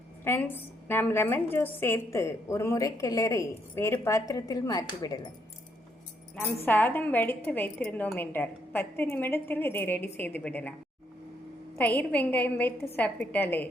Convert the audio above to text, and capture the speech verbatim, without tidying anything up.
Friends, நாம் lemon juice சேர்த்து ஒரு முறை கிளறி வேறு பாத்திரத்தில் மாற்றிவிடலாம். நாம் சாதம் வடித்து வைத்திருந்தோம் என்றால் பத்து நிமிடத்தில் இதை ரெடி செய்து விடலாம். தயிர் வெங்காயம் வைத்து சாப்பிட்டாலே.